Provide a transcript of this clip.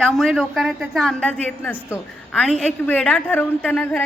त्यामुळे लोकांना त्याचा अंदाज येत नसतो आणि एक वेढा ठरवून त्यांना घरा.